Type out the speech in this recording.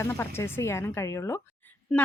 Purchase ചെയ്യാനും കഴിയുള്ളൂ.